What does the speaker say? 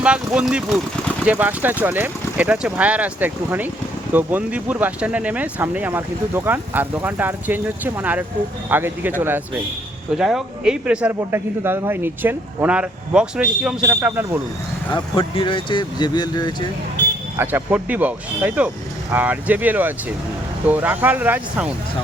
আরামবাগ বন্দিপুর যে বাসটা চলে, এটা হচ্ছে ভায়া রাস্তা একটুখানি। তো বন্দিপুর বাস স্ট্যান্ডে নেমে সামনেই আমার কিন্তু দোকান, আর দোকানটা আর চেঞ্জ হচ্ছে, মানে আর একটু আগের দিকে চলে আসবে। তো যাই হোক, এই প্রেসার বোর্ডটা কিন্তু দাদাভাই নিচ্ছেন। ওনার বক্স রয়েছে, কীরকম সেটআপটা আপনার বলুন? 4D রয়েছে, জেবিএল রয়েছে। আচ্ছা, 4D box তাই তো, আর জেবিএলও আছে। তো রাখাল রাজ সাউন্ড।